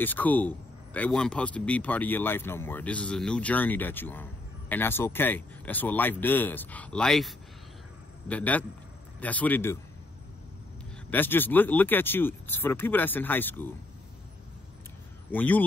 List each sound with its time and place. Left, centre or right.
0.0 s a man's voice: centre
11.1 s speech: centre
15.3 s a man's voice: centre